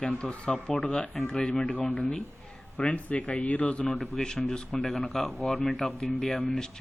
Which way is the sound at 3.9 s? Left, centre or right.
Centre.